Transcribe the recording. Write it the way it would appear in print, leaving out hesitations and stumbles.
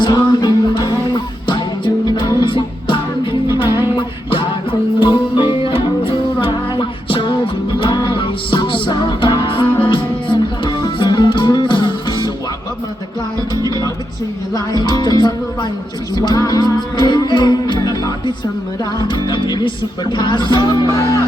ชอบพี่ไหม ไปดูหนังที่บ้านพี่ไหม อยากกังวลไม่อันตรายเธอดูแลให้สุขสบาย จังหวะว่ามาแต่ไกลอยู่มหาวิทยาลัยจะทำอะไรจะจะว่า หน้าตาพี่ธรรมดาแต่พี่มีซุปเปอร์คาร์ซุปเปอร์